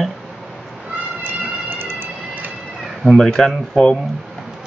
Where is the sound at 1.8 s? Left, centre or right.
Right.